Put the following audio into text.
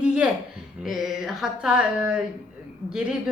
Hatta geri.